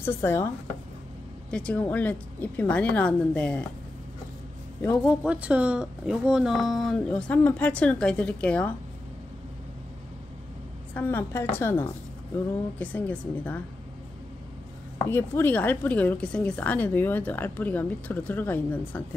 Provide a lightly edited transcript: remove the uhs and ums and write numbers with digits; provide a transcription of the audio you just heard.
없었어요. 근데 지금 원래 잎이 많이 나왔는데 요거 꽃 요거는 요 38,000원까지 드릴게요. 38,000원. 요렇게 생겼습니다. 이게 뿌리가 알뿌리가 이렇게 생겨서 안에도 요에도 알뿌리가 밑으로 들어가 있는 상태.